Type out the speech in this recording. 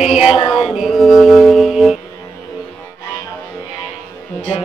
Biryani. जब।